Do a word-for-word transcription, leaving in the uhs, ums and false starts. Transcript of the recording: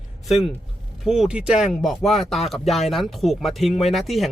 ซึ่งผู้ที่แจ้งบอกว่าตากับยายนั้นถูกมาทิ้งไว้ณที่แห่ง